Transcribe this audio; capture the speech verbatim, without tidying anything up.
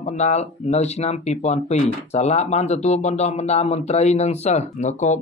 បណ្ដាលនៅឆ្នាំពីរពាន់ពីរ។ សាលាបានទទួលបណ្ដុះបណ្ដាលមន្ត្រីនិងសិស្សនគរ